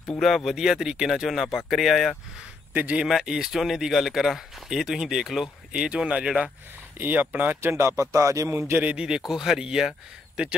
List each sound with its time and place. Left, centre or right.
0.1 s speech: centre
2.7 s speech: right
3.1 s speech: centre
7.0 s speech: right
7.6 s speech: right
8.0 s speech: right
8.5 s speech: right
8.9 s speech: centre